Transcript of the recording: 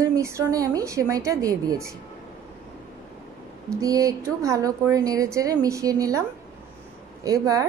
মিশ্রণে আমি সেমাইটা দিয়ে দিয়েছি, দিয়ে একটু ভালো করে নেড়েচেড়ে মিশিয়ে নিলাম। এবার